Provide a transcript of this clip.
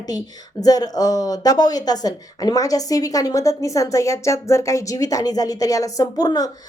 जर दबाव येत असेल आणि माझ्या सेविका आणि मदतनीसांचा याच्यात जर काही जीवितहानी झाली तर याला संपूर्ण.